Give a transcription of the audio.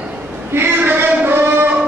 ކީއްވެގެންތޯ؟